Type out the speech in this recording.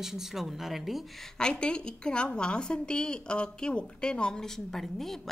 నామినేషన్స్లో ఉన్నారండి. అయితే ఇక్కడ వాసంతికి ఒకటే నామినేషన్ పడింది.